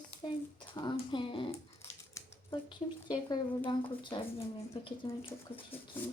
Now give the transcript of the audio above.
Tane. Bakayım sticker'ı buradan kurtarabilir miyim? Paketimi çok kötü yırtılmış.